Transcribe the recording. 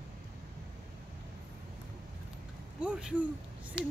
Bonjour, c'est